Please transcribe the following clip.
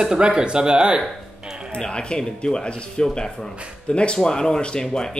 Set the record, so I'll be like, all right. No, I can't even do it. I just feel bad for him. The next one, I don't understand why.